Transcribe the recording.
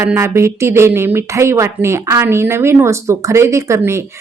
भेटी देणे, मिठाई वाटणे आणि नवीन वस्तू खरेदी करणे.